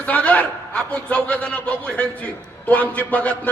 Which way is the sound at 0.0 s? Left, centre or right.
Left.